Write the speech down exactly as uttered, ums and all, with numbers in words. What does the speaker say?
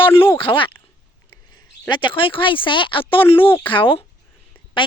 ต้นลูกเขาอะ เราจะค่อยๆแซะเอาต้นลูกเขา ไป